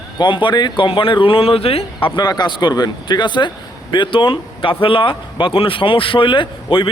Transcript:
কোম্পানির রুল অনুযায়ী আপনারা কাজ করবেন, ঠিক আছে? বেতন, কাফেলা বা কোনো সমস্যা হইলে ওই।